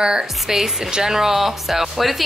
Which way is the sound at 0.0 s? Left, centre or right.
Right.